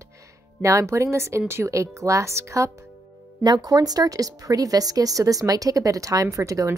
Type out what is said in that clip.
Now I'm putting this into a glass cup. Now cornstarch is pretty viscous, so this might take a bit of time for it to go in